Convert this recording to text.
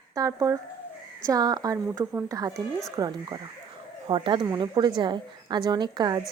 তারপর চা আর মুঠোফোনটা হাতে নিয়ে স্ক্রলিং করা। হঠাৎ মনে পড়ে যায় আজ অনেক কাজ।